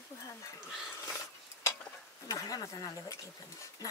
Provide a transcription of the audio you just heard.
Hana.